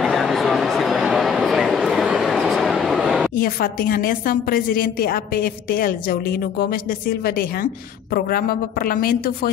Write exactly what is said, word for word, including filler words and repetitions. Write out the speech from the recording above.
Idade jovem sira loron enfrenta. Iha fatin hanesan, presidente A P F T L Jaulino Gomes da Silva dehan, programa ba Parlamento foi.